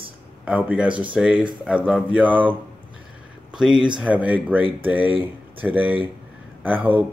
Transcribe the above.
I hope you guys are safe. I love y'all. Please have a great day today. I hope.